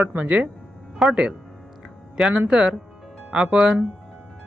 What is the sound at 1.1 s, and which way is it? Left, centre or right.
Speech, centre.